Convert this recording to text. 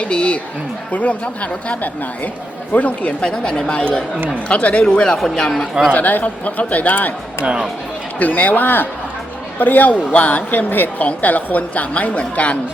ดี คุณผู้ชมชอบทานรสชาติแบบไหนคุณผู้ชมเขียนไปตั้งแต่ในใบเลยเขาจะได้รู้เวลาคนยำอ่ะมันจะได้เข้าใจได้ ถึงแม้ว่า เปรี้ยวหวานเค็มเผ็ดของแต่ละคนจะไม่เหมือนกัน